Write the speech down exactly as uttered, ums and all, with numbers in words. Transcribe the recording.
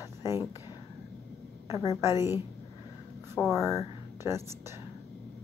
Thank everybody for just